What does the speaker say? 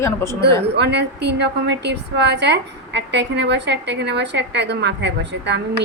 এখানে বসানো যায় না? অনেক তিন রকমের টিপস পাওয়া যায়, একটা এখানে বসে, একটা এখানে বসে, একটা একদম মাথায় বসে। তো আমি।